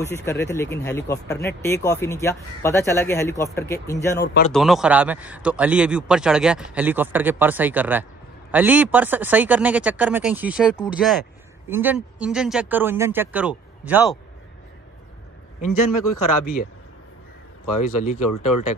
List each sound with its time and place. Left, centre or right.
0.0 s speech: centre
4.2 s speech: left
4.5 s speech: centre
15.6 s a man's voice: left
18.0 s speech: left
18.3 s a man's voice: left